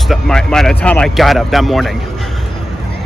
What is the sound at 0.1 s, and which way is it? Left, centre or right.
Speech, centre.